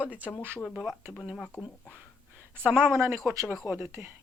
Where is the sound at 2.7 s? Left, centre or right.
Right.